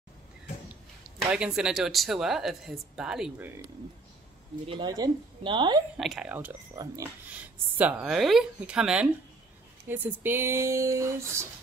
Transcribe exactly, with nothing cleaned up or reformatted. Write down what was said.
Logan's gonna do a tour of his Bali room. You ready, Logan? No? Okay, I'll do it for him then. So, we come in. Here's his bed.